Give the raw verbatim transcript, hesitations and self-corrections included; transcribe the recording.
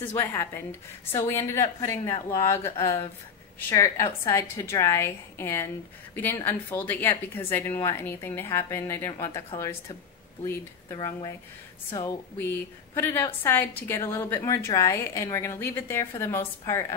Is what happened. So we ended up putting that log of shirt outside to dry, and we didn't unfold it yet because I didn't want anything to happen. I didn't want the colors to bleed the wrong way. So we put it outside to get a little bit more dry, and we're gonna leave it there for the most part.